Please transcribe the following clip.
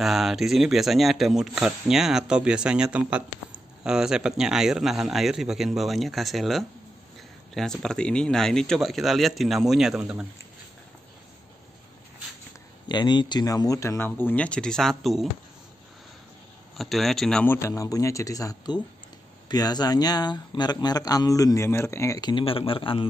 Nah, di sini biasanya ada mudguardnya atau biasanya tempat sepetnya air, nahan air di bagian bawahnya kasele. Dengan seperti ini. Nah, ini coba kita lihat dinamonya teman-teman. Ya, ini dinamo dan lampunya jadi satu. Modelnya dinamo dan lampunya jadi satu. Biasanya merek-merek Anlun ya, merek kayak gini merek-merek Anlun.